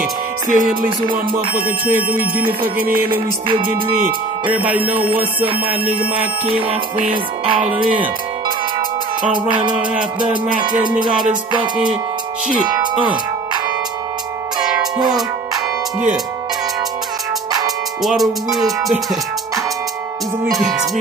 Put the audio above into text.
Still here leaks with my motherfucking twins, and we getting it fucking in, and we still getting it in. Everybody know what's up, my nigga, my kin, my friends, all of them. I'm running on half the knock that nigga, all this fucking shit. Huh? Yeah. What a weird thing. It's a weekend.